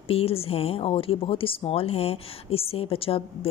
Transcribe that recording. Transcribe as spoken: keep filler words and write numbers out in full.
Peels हैं और ये बहुत ही स्मॉल हैं। इससे बच्चा।